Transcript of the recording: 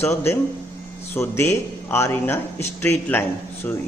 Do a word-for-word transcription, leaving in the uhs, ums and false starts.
Observe them. So they are in a straight line. So.